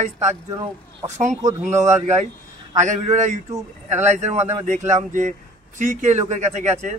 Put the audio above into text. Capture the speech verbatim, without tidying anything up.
তার জন্য অসংখ্য ধন্যবাদ গাইজ। আগের ভিডিওটা ইউটিউব অ্যানালাইসের মাধ্যমে দেখলাম যে থ্রি কে লোকের কাছে গেছে।